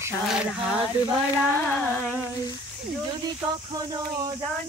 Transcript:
আশার হাত বাড়াই। যদি কখনো।